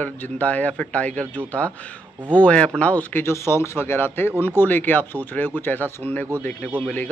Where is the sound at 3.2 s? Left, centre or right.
Left.